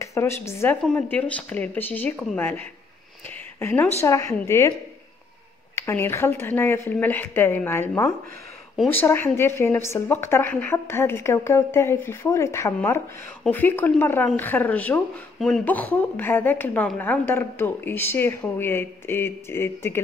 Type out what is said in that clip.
تكثروش بزاف وما ديروش قليل باش يجيكم مالح. هنا واش راح ندير، راني نخلط هنايا في الملح تاعي مع الماء. وش راح ندير في نفس الوقت، راح نحط هذا الكاوكاو تاعي في ال four يتحمر، وفي كل مرة نخرجه ونبخه بهذاك الماء ونعاود نردو يشيح ويتقلى.